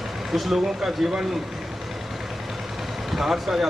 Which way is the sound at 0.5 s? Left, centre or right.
Centre.